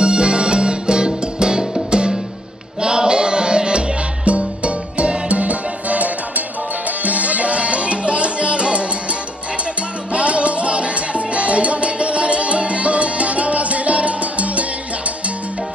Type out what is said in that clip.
La boda de ella tiene que ser la mejor. Y acompáñalo a gozar, que yo me quedaré en Junco para vacilar de ella.